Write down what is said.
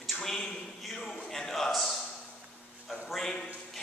Between you and us, a great